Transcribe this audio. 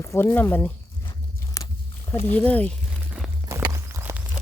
ฝนนำบัดนี้ พอดีเลย